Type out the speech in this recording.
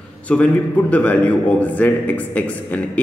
So when we put the value of ZXX and